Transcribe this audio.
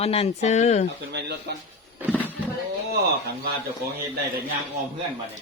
อันนั้นซื้อ เอาขึ้นไว้ในรถก่อน โอ้ คันว่าเจ้าของเฮ็ดได้แต่ย่างอ้อมเฮือนบัดนี้